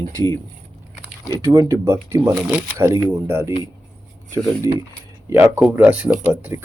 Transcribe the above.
ఏంటి? ఎటువంటి భక్తి మనము కలిగి ఉండాలి? చూడండి, యాకోబు రాసిన పత్రిక.